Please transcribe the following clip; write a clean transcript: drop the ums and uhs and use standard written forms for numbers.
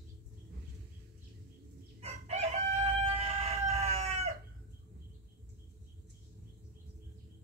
(no speech)